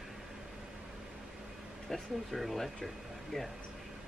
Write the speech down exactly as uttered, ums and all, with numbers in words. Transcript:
Teslas are electric, I guess.